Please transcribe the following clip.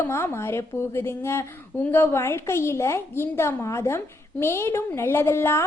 மாறப்போகுதுங்க. உங்க வாழ்க்கையில இந்த மாதம் மேலும் நல்லதெல்லாம்.